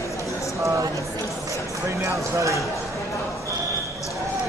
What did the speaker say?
Right now it's probably.